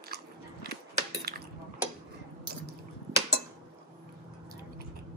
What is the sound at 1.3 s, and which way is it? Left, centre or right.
Cutlery, right.